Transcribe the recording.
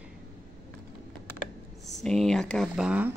Sem acabar.